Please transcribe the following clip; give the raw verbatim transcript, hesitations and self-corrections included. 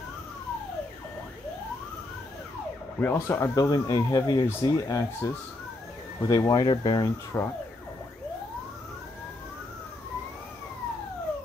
We also are building a heavier Z-axis with a wider bearing truck.